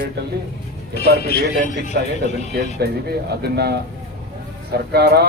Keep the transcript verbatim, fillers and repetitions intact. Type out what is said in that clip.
ರೇಟಲ್ಲಿ F R P rate ಏನು fix ಆಗೈತೆ, ಅದನ್ನ ಕೇಳ್ತಾ ಇದೀವಿ. ಅದನ್ನ ಸರ್ಕಾರ.